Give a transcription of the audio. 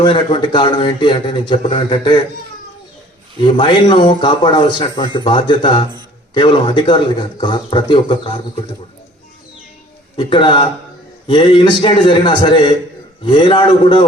ముఖ్యమైనటువంటి కారణం ఏంటి అంటే నేను చెప్పడం ఏంటంటే, ఈ మైన్ను కాపాడవలసినటువంటి బాధ్యత కేవలం అధికారులది కాదు, ప్రతి ఒక్క కార్మికుడిది కూడా. ఇక్కడ ఏ ఇన్సిడెంట్ జరిగినా సరే ఏనాడు కూడా.